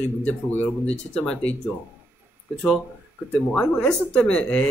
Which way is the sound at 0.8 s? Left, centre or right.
Centre.